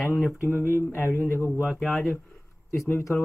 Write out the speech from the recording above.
Bank Nifty में भी everyone देखो हुआ क्या आज, तो इसमें भी थोड़ा।